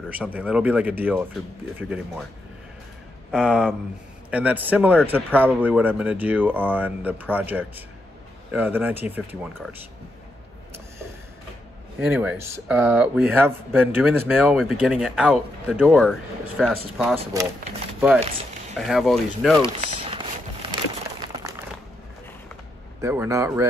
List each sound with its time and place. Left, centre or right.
0.1 s a man's voice: centre
3.3 s a man's voice: centre
12.1 s a man's voice: centre
17.2 s speech: centre
18.8 s a man's voice: centre
19.6 s a sound: right
22.9 s a man's voice: centre